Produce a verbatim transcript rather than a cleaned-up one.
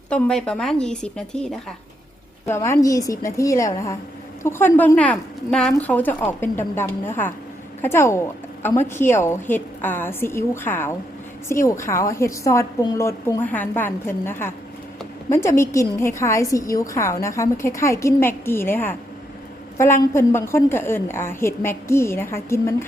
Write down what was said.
ต้มไปประมาณ ยี่สิบ นาทีนะคะ ประมาณ ยี่สิบ นาทีแล้วนะคะ ทุกคนเบิ่งน้ำน้ำเขาจะออกเป็นดำๆนะคะเขาเจ้าเอามาเคี่ยวเห็ดอ่าซีอิ๊วขาวซีอิ๊วขาวเห็ดซอสปรุงรสปรุงอาหารบ้านเพิ่นนะคะ มันจะมีกลิ่นคล้ายๆซีอิ๊วขาวนะคะ มันคล้ายๆกลิ่นแม็กกี้เลยค่ะ ฝรั่งเพิ่นบางคนก็เอิ้นอ่าเห็ดแม็กกี้นะคะกลิ่นมัน